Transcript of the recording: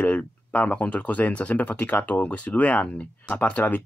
Il Parma contro il Cosenza ha sempre faticato in questi 2 anni, a parte la vittoria.